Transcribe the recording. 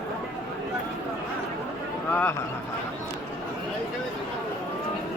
আহা।